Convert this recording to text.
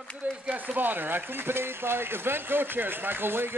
Today's guest of honor, accompanied by event co-chairs Michael Wagan.